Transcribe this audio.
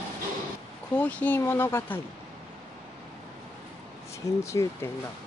コーヒー物語。千住店だ。